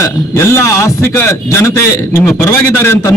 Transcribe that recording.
ಎಲ್ಲ ಆಸ್ತಿಕ ಜನತೆ ನಿಮ್ಮ ಪರವಾಗಿದ್ದಾರೆ ಅಂತ.